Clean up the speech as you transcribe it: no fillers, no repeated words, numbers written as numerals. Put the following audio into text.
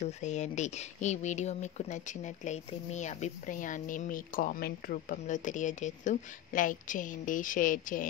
చూసేయండి. ఈ వీడియో మీకు నచ్చినట్లయితే మీ అభిప్రాయాన్ని మీ కామెంట్ రూపంలో తెలియజేస్తూ లైక్ చేయండి, షేర్ చేయండి.